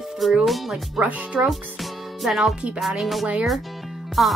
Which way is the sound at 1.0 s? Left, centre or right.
Right.